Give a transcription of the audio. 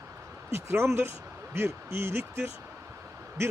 ikramdır, bir iyiliktir, bir